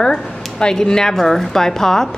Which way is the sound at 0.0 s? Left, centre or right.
Centre.